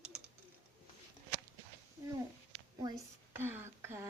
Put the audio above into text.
Ну, ось така.